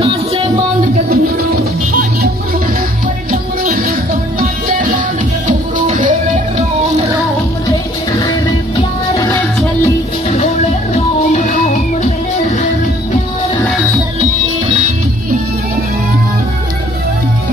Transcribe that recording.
नाचे बांध के घुंघरू, डमरू ऊपर डमरू, तू तो नाचे बांध के घुंघरू। भोले राम राम रे तेरे प्यार में चली, भोले राम राम रे तेरे प्यार में चली।